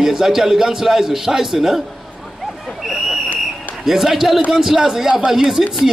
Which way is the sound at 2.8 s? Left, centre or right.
Centre.